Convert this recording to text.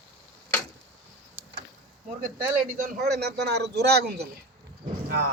মোরগে তেল এডি যখন হড়ে না তখন আরো জোড়া আগুন জ্বলে।